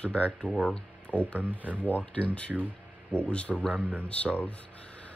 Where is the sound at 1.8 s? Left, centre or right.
Left.